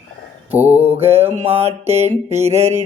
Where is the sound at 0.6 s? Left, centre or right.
Centre.